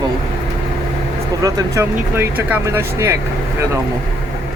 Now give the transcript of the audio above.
Z powrotem ciągnik, no i czekamy na śnieg, wiadomo.